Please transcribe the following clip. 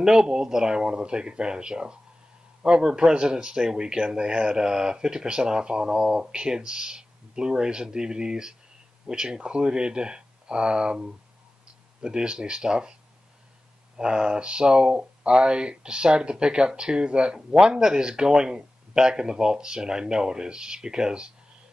Noble that I wanted to take advantage of. Over President's Day weekend, they had 50% off on all kids' Blu-rays and DVDs, which included the Disney stuff. So I decided to pick up two. That one that is going back in the vault soon. I know it is, just because